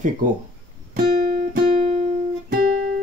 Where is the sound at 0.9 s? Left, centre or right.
Right.